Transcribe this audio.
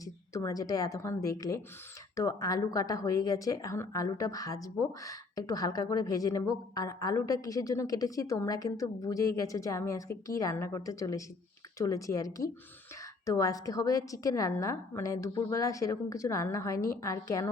তোমরা যেটা এতক্ষণ দেখলে। তো আলু কাটা হয়ে গেছে, এখন আলুটা ভাজবো, একটু হালকা করে ভেজে নেব। আর আলুটা কিসের জন্য কেটেছি তোমরা কিন্তু বুঝেই গেছো যে আমি আজকে কি রান্না করতে চলেছি আর কি। তো আজকে হবে চিকেন রান্না, মানে দুপুরবেলা সেরকম কিছু রান্না হয়নি। আর কেন